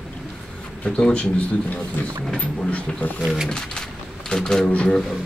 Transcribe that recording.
Это очень действительно ответственно, тем более, что такая уже.